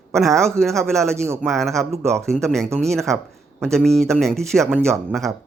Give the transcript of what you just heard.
ปัญหาก็คือนะครับเวลาเรายิงออกมานะครับ ลูกดอกถึงตำแหน่งตรงนี้นะครับ มันจะมีตำแหน่งที่เชือกมันหย่อนนะครับ